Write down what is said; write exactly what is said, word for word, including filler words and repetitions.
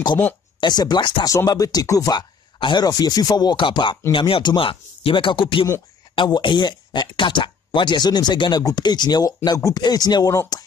Nkɔmɔ ɛsɛ Black Stars wɔn ba bɛ take over ahead of yɛ FIFA World Cup a Nyame atom a yɛbɛka kɔpie mu ɛwɔ ɛyɛ Qatar. Wate ɛsɛ onim sɛ Ghana Group H ne ɛwɔ, na Group H ne ɛwɔ no.